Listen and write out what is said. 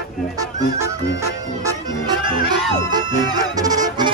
(no speech)